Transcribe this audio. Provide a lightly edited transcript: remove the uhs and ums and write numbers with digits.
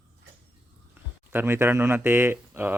तर मित्रांनो ना ते.